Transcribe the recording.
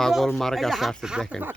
পাগল মার কাছে আসছে দেখেন।